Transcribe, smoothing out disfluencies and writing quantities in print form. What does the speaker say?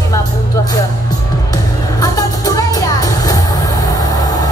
Puntuación. A Tanxugueiras.